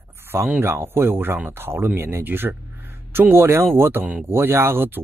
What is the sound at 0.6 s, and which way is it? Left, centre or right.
Speech, right.